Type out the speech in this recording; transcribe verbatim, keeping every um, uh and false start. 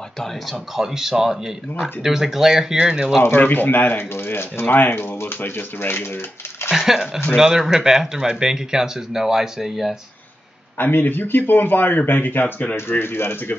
I thought I saw color. You saw it. Yeah. No, I didn't. There was a glare here, and it looked purple. oh, maybe from that angle, yeah. From my angle, it looks like just a regular. Another rip after my bank account says no, I say yes. I mean, if you keep pulling fire, your bank account's gonna agree with you that it's a good.